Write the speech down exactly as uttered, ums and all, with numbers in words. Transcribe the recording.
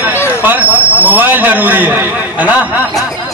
पर मोबाइल जरूरी है, है ना।